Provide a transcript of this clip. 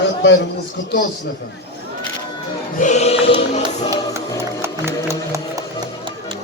Bayramımız kutlu olsun efendim.